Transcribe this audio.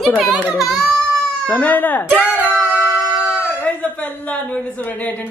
സമയമില്ലേ? എല്ലാ നൂഡിൽസും റെഡി ആയിട്ടുണ്ട്.